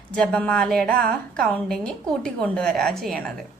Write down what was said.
ജപമാലയുടെ ആ കൗണ്ടിങ് കൂട്ടിക്കൊണ്ടുവരിക ചെയ്യണത്.